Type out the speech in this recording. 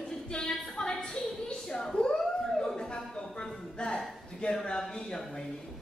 To dance on a TV show. You're going to have to go further than that to get around me, young lady.